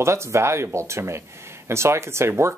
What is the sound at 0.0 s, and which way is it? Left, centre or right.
Speech, right.